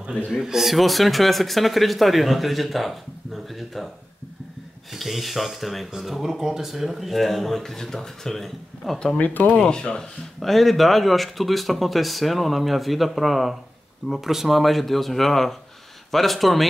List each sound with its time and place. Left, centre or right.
0.3 s speech: centre
4.9 s speech: centre
9.1 s speech: left
9.7 s speech: left
10.4 s speech: centre